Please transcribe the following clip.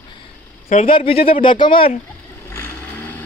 सरदार पीछे से धक्का मार।